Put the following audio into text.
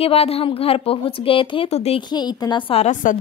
के बाद हम घर पहुंच गए थे। तो देखिए इतना सारा सब्जी।